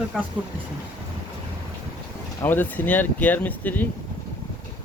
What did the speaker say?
কাজ করতেছি। আমাদের সিনিয়র কেয়ার মিস্ত্রি।